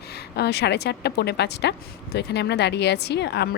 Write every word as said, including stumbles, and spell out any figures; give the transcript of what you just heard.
সাড়ে চারটা, পৌনে পাঁচটা। তো এখানে আমরা দাঁড়িয়ে আছি। আমরা।